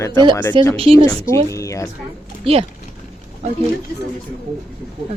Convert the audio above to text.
તમારે There's a pink spoon. ચમચી યાર. Yeah. Okay.